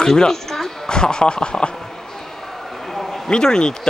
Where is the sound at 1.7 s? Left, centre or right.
Centre.